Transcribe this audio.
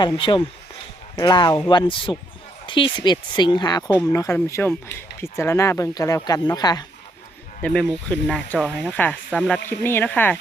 ท่านผู้ชม ลาววันศุกร์ที่ 11 สิงหาคมเนาะค่ะท่านผู้ชม พิจารณาเบิ่งกันแล้วกันเนาะค่ะ เดี๋ยวแม่หมูขึ้นหน้าจอให้เนาะค่ะสำหรับคลิปนี้เนาะค่ะ